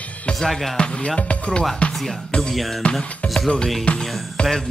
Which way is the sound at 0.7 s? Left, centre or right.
Left.